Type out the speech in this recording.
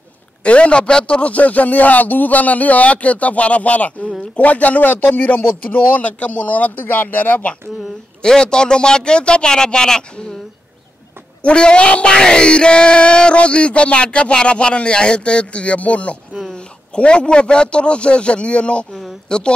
Ĩno petrol station haha thutha na nĩyo yakĩte barabara. Kwanja nĩwe ĩtũmire mũtino woneke mũno na tiga ndereba. Ĩ tondũ makĩte barabara, ũrĩa wamaheire rũthingo make barabara nĩ ahĩtĩtie mũno. Koguo petrol station ĩno.